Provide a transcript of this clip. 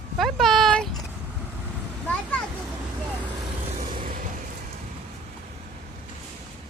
Bay bay. Bay bay dedi bize.